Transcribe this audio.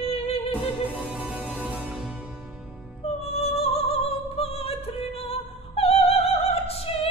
O patria, o.